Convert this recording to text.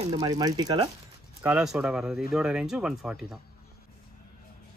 இந்த மாதிரி multi colour கலர்ஸோட வர்றது. இதோட ரேஞ்சு 140 தான்.